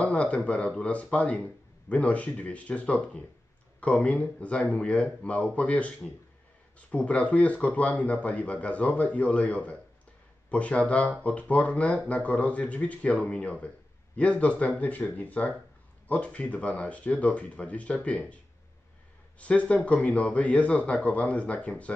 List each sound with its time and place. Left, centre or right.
0.0 s a man's voice: centre